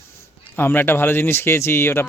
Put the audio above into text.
আমরা একটা ভালো জিনিস খেয়েছি, ওটা।